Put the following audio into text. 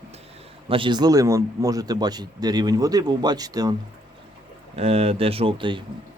Значить, злили, можете бачити, де рівень води був, бачите, он, де жовтий.